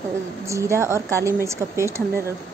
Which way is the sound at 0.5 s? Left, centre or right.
Centre.